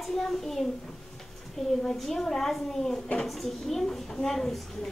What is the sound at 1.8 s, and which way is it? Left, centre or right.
A woman's voice, centre.